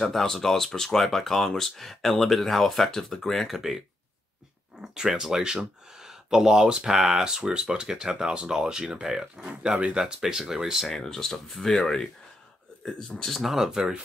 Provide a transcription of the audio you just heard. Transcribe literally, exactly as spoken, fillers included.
ten thousand dollars prescribed by Congress and limited how effective the grant could be. Translation: the law was passed. We were supposed to get ten thousand dollars. You didn't pay it. I mean, that's basically what he's saying. It's just a very, it's just not a very